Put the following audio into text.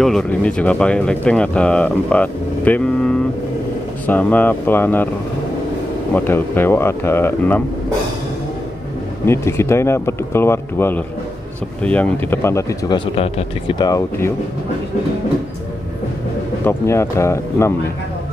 Lur, ini juga pakai lighting ada 4 beam sama planar model bewok ada 6. Ini di kita ini keluar 2 lur. Seperti yang di depan tadi juga sudah ada di kita audio. Topnya ada 6 nih.